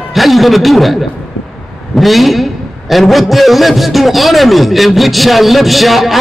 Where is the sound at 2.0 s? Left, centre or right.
Centre.